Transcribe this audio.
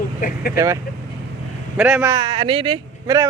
ใช่ไหม ไม่ได้มาอันนี้ดิ ไม่ได้